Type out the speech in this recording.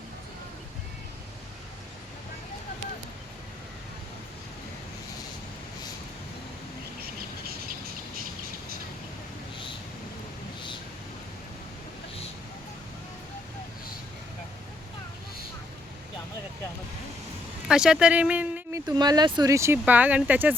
अशा तऱ्हेने मी तुम्हाला सुरीची बाग आणि त्याच्या.